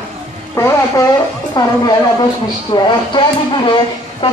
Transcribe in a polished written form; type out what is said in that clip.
তোর হাতে সারা দিয়া 10-20 টিয়া, 1 টিয়া দি দিলে।